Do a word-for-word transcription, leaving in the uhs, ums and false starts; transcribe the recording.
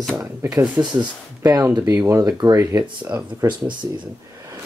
Design, because this is bound to be one of the great hits of the Christmas season.